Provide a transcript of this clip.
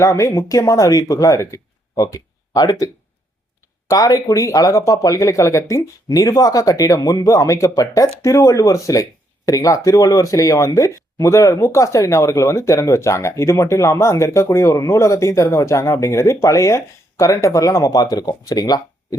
எல்லாமே முக்கியமான அறிவிப்புகளா இருக்கு. ஓகே, அடுத்து காரைக்குடி அழகப்பா பல்கலைக்கழகத்தின் நிர்வாக கட்டிடம் முன்பு அமைக்கப்பட்ட திருவள்ளுவர் சிலை. சரிங்களா? திருவள்ளுவர் சிலையை வந்து முதல்வர் மு.க. ஸ்டாலின் அவர்கள் வந்து திறந்து வச்சாங்க. இது மட்டும் இல்லாம அங்க இருக்கக்கூடிய ஒரு நூலகத்தையும் திறந்து வச்சாங்க அப்படிங்கிறது பழைய கரண்ட் அஃபேர்ல நம்ம பார்த்திருக்கோம். சரிங்களா?